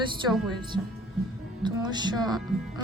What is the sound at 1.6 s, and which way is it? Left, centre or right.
Speech, centre.